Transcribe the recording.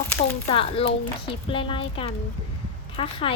คงจะลงคลิปไล่ๆกัน ถ้าใคร